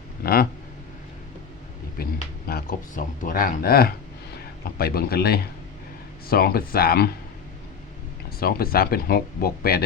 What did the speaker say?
นะ นี่เป็นมาครบสองตัวล่างเด้อ เอาไปเบิ่งกันเลย 2 เป็น 3 2 เป็น 3 เป็น 6 บวก 8